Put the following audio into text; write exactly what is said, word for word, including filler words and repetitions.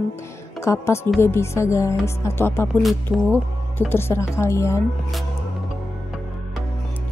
Kapas juga bisa guys, atau apapun itu, itu terserah kalian.